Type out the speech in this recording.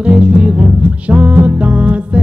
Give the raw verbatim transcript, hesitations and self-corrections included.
Réjouirons, chantant.